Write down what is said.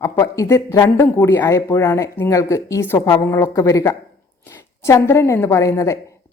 അപ്പോൾ ഇത് രണ്ടും കൂടി ആയപ്പോഴാണ് നിങ്ങൾക്ക് ഈ സ്വഭാവങ്ങളൊക്കെ വരിക. ചന്ദ്രൻ എന്ന് പറയുന്നത്